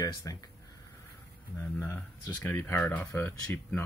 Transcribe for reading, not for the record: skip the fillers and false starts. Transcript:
Guys think. And then it's just going to be powered off a cheap